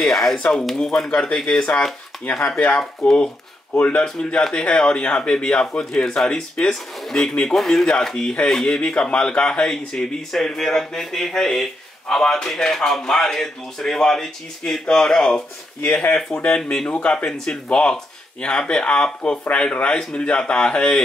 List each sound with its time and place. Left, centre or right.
0.0 s speech: centre
1.1 s speech: left
16.4 s speech: left